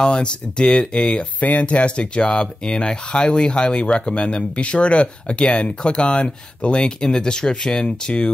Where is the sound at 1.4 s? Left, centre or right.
Left.